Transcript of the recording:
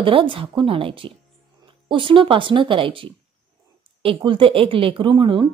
पदरात झाकून आणायची, उसणं पासणं करायची. एकुलते एक लेकरू म्हणून.